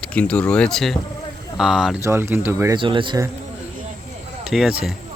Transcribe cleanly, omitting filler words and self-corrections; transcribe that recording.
কিন্তু রয়েছে, আর জল কিন্তু বেড়ে চলেছে, ঠিক আছে।